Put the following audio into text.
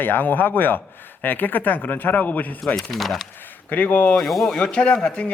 양호하고요. 예, 깨끗한 그런 차라고 보실 수가 있습니다. 그리고 요 차량 같은